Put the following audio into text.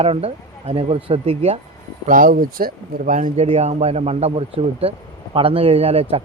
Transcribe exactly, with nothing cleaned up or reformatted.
ുണ്ട്, അതിനെക്കുറിച്ച് ശ്രദ്ധിക്കുക. പ്ലാവ് വെച്ച് ഒരു പതിനഞ്ചടി ആകുമ്പോൾ അതിന്റെ മണ്ട മുറിച്ച് വിട്ട് പടന്നു കഴിഞ്ഞാൽ ചക്ക.